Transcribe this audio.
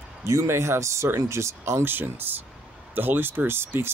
You may have certain just unctions. The Holy Spirit speaks.